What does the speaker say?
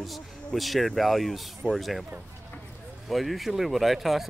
With shared values, for example? Well, usually what I talk